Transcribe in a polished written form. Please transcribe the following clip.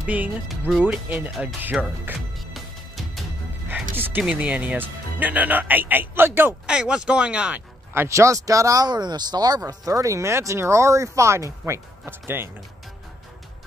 Being rude and a jerk. Just give me the NES. No, no, no, hey, hey, let go. Hey, what's going on? I just got out of the store for 30 minutes and you're already fighting. Wait, that's a game.